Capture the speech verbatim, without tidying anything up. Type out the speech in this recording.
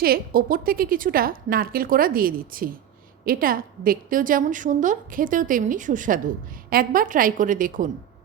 ওপর থেকে কিছুটা নারকেল কোড়া দিয়ে দিচ্ছি। এটা দেখতেও যেমন সুন্দর, খেতেও তেমনি সুস্বাদু। একবার ট্রাই করে দেখুন।